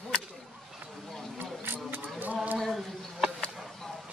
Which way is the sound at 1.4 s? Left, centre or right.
Right.